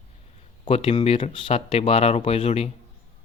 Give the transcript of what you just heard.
कोथिंबीर 7 ते 12 रुपये जुडी.